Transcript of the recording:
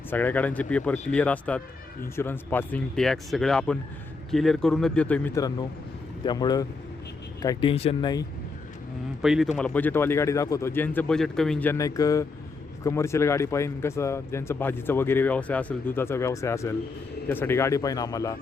सगळ्या गाड्यांचे paper clear असतात, insurance, passing, tax सगळं आपण क्लिअर करूनच देतोय मित्रांनो, त्यामुळं काही टेन्शन नाही. पहिली तुम्हाला बजेटवाली गाडी दाखवतो. ज्यांचं बजेट कमी, ज्यांना एक कमर्शियल गाडी पाहिजे, कसं ज्यांचं भाजीचा वगैरे व्यवसाय असेल, दुधाचा व्यवसाय असेल, त्यासाठी गाडी पाहिजे आम्हाला.